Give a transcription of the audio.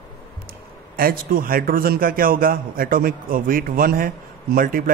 H2 hydrogen का क्या होगा, एटॉमिक वेट 1 है, मल्टीप्लाई।